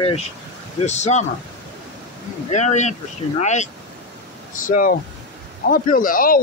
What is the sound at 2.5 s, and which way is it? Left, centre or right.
Speech, left.